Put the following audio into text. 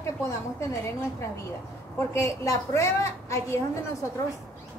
Que podamos tener en nuestras vidas, porque la prueba allí es donde nosotros